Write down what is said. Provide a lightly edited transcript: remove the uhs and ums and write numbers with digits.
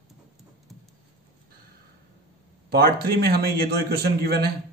Part 3 में हमें ये दो इक्वेशन गिवन है।